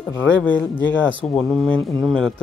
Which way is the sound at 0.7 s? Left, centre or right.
Centre.